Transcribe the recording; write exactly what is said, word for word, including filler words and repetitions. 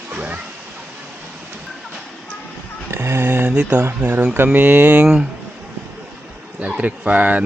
Diba? And dito, meron kaming electric fan.